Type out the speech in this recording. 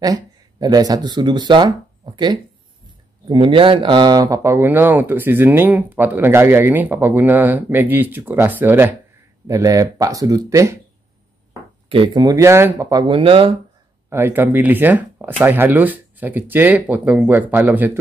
Dale 1 sudu besar. Okey. Kemudian Papa guno untuk seasoning, Papa tok guna gare hari ni, Papa guno Maggi cukup raso deh. Dale 4 sudu teh. Okey, kemudian Papa guno ikan bilis ya. Saiz halus, saiz kecil, potong buai kepalo mace tu.